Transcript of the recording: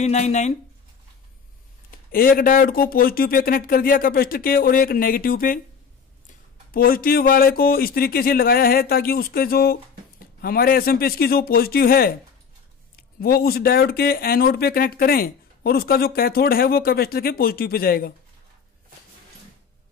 399। एक डायोड को positive pay connect कर दिया कैपेसिटर के और एक नेगेटिव पे। पॉजिटिव वाले को इस तरीके से लगाया है ताकि उसके जो हमारे SMPS की जो पॉजिटिव है वो उस डायोड के एनोड पे कनेक्ट करें और उसका जो कैथोड है वो कैपेसिटर के पॉजिटिव पे जाएगा।